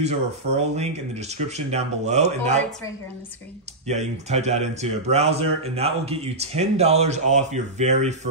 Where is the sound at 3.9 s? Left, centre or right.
Centre.